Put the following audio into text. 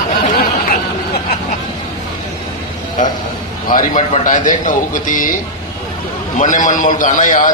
भारी मटमटाए, देख ना, वो कती मने मन मोला गाना याद।